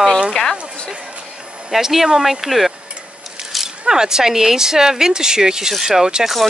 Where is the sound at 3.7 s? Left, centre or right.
Right.